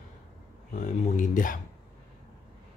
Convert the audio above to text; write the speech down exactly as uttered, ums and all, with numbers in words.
một nghìn điểm.